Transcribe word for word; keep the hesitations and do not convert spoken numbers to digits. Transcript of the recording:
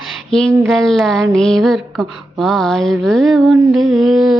எங்கள் அனைவருக்கும் வாழ்வு உண்டு.